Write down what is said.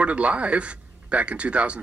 Live back in 2000.